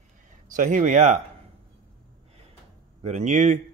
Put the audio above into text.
So here we are. We've got a new